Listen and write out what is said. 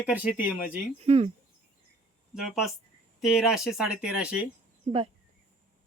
Acre शेती आहे माझी. जवळपास 1300 1350. बर.